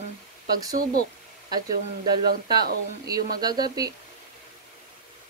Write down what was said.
Pagsubok at yung dalawang taong iyong magagapi.